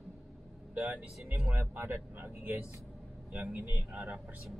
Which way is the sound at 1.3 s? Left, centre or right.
Right.